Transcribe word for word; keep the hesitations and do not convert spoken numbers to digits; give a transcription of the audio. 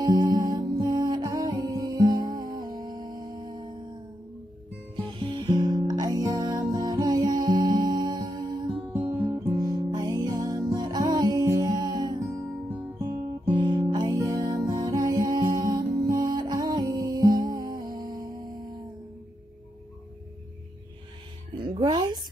Am that I am. I am that I am. I am that I am. I am that I am that I am. Christ.